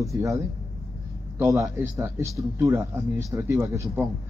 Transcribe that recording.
Cidade, toda esta estrutura administrativa que supón.